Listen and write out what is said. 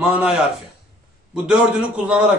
Manayı harfi. Bu dördünü kullanarak.